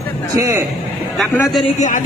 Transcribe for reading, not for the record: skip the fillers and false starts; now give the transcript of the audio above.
છે. દાખલા તરીકે.